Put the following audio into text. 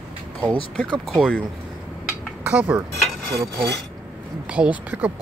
Pulse pickup coil cover for the Pulse pickup.